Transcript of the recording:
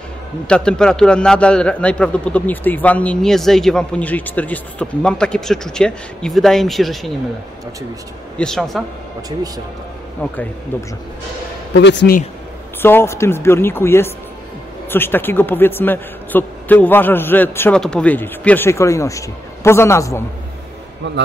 Ta temperatura nadal najprawdopodobniej w tej wannie nie zejdzie Wam poniżej 40 stopni. Mam takie przeczucie i wydaje mi się, że się nie mylę. Oczywiście. Jest szansa? Oczywiście, że tak. Okej, dobrze. Powiedz mi, co w tym zbiorniku jest coś takiego, powiedzmy, co Ty uważasz, że trzeba to powiedzieć w pierwszej kolejności, poza nazwą? No,